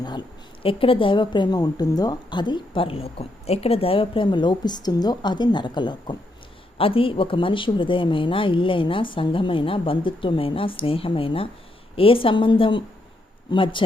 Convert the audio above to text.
ఎక్కడ దైవ ప్రేమ ఉంటుందో అది పరలోకం. ఎక్కడ దైవ ప్రేమ లోపిస్తుందో అది నరకలోకం. అది ఒక మనిషి హృదయమైనా, ఇల్లైనా, సంఘమైనా, బంధుత్వమైనా, స్నేహమైనా, ఏ సంబంధం మధ్య.